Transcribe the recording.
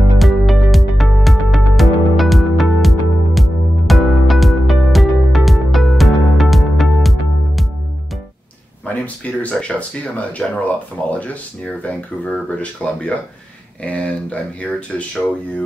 My name's Peter Zakrzewski. I'm a general ophthalmologist near Vancouver, British Columbia, and I'm here to show you